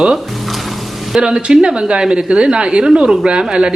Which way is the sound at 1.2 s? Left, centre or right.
Centre.